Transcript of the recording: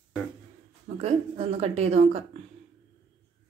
നമുക്ക് ഇതൊന്ന് കട്ട് ചെയ്ത് നോക്കാം.